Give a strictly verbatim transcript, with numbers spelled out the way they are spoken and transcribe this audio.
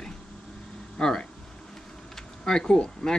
All right. All right, cool. I'm